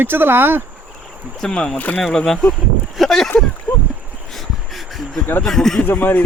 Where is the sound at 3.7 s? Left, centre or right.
Left.